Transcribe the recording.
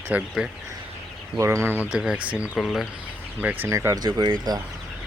থাকবে। গরমের মধ্যে ভ্যাকসিন করলে ভ্যাকসিনের কার্যকারিতা।